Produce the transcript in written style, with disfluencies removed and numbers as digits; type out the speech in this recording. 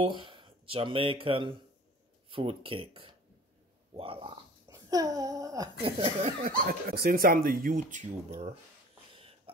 Jamaican fruit cake. Voila. Since I'm the YouTuber,